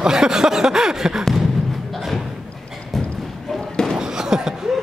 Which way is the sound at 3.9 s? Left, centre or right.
Centre.